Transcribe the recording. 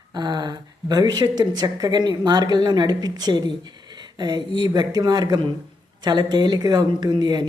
భవిష్యత్తును చక్కగా మార్గంలో నడిపించేది ఈ భక్తి మార్గము చాలా తేలికగా ఉంటుంది అని.